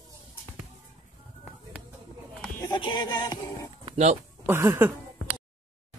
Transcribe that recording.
If I can't have you. Nope.